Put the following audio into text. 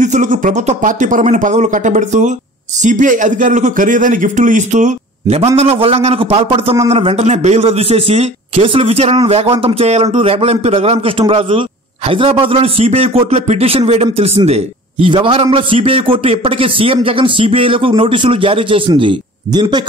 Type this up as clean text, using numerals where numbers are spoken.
నిందితులకు ప్రభుత్వ పార్టీపరమైన పదవులు కట్టబెడుతూ సిబిఐ అధికారులకు ఖరీదైన గిఫ్టులు ఇస్తూ నిబంధనల ఉల్లంఘనకు పాల్పడుతున్నందున వెంటనే బెయిల్ రద్దు చేసి కేసుల విచారణను వేగవంతం చేయాలంటూ రెబల్ ఎంపీ రఘురామకృష్ణంరాజు హైదరాబాద్లోని సిబిఐ కోర్టులో పిటిషన్ వేయడం తెలిసిందే. ఈ వ్యవహారంలో సిబిఐ కోర్టు ఇప్పటికే సీఎం జగన్ సిబిఐలకు నోటీసులు జారీ చేసింది. దీనిపై